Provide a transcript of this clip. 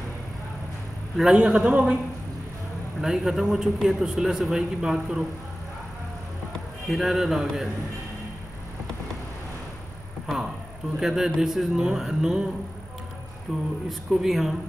लड़ाइयाँ ख़त्म हो गई, लड़ाई ख़त्म हो चुकी है, तो सुलह सफाई की बात करो। फिर एरर आ गया जी। हाँ, तो कहता है this is no no, तो इसको भी हम।